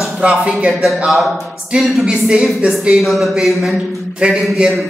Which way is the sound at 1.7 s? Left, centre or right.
Centre.